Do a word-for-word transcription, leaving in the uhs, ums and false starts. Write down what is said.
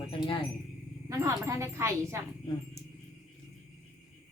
บ่ทันง่าย มันหอดมาท่านได้ไข่ซ้ำ อืม